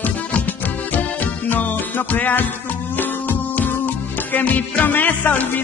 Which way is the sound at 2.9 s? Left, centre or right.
Left.